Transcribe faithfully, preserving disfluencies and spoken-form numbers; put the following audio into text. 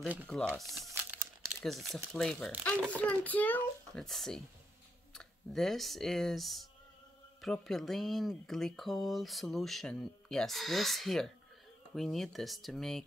Lip gloss because it's a flavor. And this one too? Let's see. This is propylene glycol solution. Yes, this here. We need this to make.